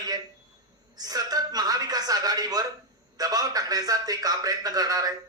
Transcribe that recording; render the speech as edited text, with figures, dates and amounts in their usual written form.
सतत महाविकास आघाडीवर दबाव टाकण्याचा ते का प्रयत्न करणार आहे?